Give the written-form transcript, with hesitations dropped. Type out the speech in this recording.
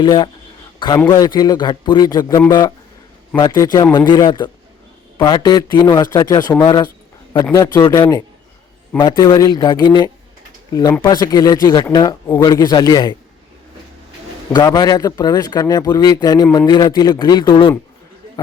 असलेल्या खामगाव येथील घाटपुरी जगदंबा मातेच्या मंदिरात पहाटे 3 वाजताच्या सुमारास अज्ञात चोरट्याने मातेवरील दागिने लंपास केल्याची घटना उघडकीस आली आहे. गाभाऱ्यात प्रवेश करण्यापूर्वी त्याने मंदिरातील ग्रिल तोडून.